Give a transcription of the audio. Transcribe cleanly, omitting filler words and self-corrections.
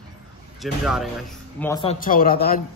Gym जा रहे हैं गाइस। मौसम अच्छा हो रहा था आज।